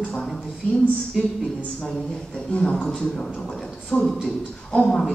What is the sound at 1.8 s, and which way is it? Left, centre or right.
A man's voice, centre.